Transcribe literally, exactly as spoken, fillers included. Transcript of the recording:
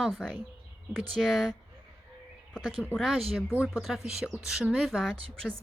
Gdzie po takim urazie ból potrafi się utrzymywać przez